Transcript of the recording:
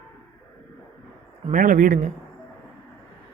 மேலே வீடுங்க.